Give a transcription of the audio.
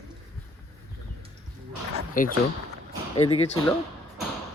এই যে এদিকে ছিল।